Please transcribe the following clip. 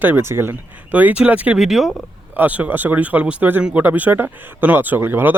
বেঁচে গেলেন। তো এই ছিল আজকের ভিডিও। আশা করি সকলে বুঝতে পেরেছেন গোটা বিষয়টা। ধন্যবাদ সকলকে, ভালো।